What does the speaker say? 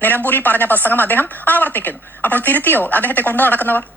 നിലമ്പൂരിൽ പറഞ്ഞ പ്രസംഗം അദ്ദേഹം ആവർത്തിക്കുന്നു. അപ്പോൾ തിരുത്തിയോ അദ്ദേഹത്തെ കൊണ്ടു നടക്കുന്നവർ?